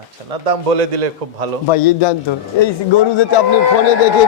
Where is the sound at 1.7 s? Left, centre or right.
Left.